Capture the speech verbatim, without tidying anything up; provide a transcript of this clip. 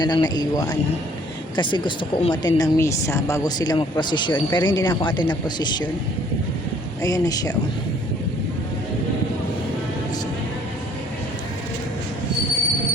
Na lang naiwan. Kasi gusto ko umattend ng misa bago sila magprosesyon. Pero hindi na ako attend ng prosesyon. Ayan na siya, oh.